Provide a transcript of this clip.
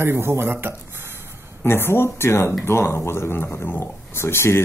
リもフォーマだった。ね、4っていうのはどうなの、孝太郎君の中でもそういうシリーズ。